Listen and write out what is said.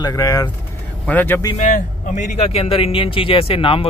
लग रहा है यार, मतलब जब भी मैं अमेरिका के अंदर इंडियन चीज़ें ऐसे नाम।